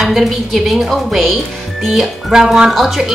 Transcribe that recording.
I'm going to be giving away the Revlon UltraHD